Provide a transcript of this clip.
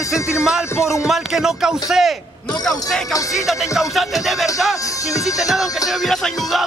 Sentir mal por un mal que no causé. No causé, causita, te encausaste de verdad. Si no hiciste nada, aunque te hubieras ayudado.